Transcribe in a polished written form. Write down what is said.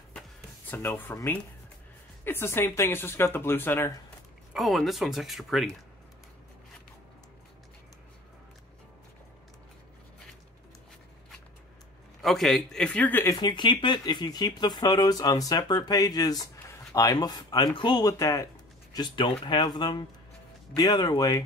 It's a no from me. It's the same thing, it's just got the blue center. Oh, and this one's extra pretty. Okay, if you keep the photos on separate pages, I'm cool with that. Just don't have them the other way.